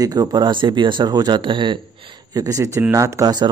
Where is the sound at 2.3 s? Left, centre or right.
Right.